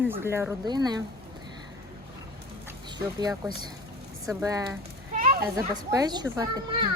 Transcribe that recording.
Для родини, щоб якось себе забезпечувати.